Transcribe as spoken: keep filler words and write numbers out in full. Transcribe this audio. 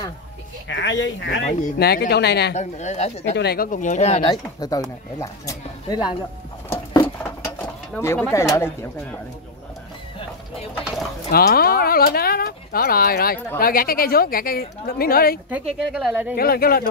Hạ đi, hạ đi. Nè cái chỗ này nè. Cái chỗ này có cục nhựa chỗ này nè. Để từ từ nè, để làm. Để làm cho. Chịu cái cây lại đi, chịu cây lại đi. Đó, đó lên đó, đó. Đó rồi, rồi. Rồi gạt cái cây xuống, gạt cây miếng nữa đi. Thế cái cái cái lại lại đi. Kéo lên, kéo lên.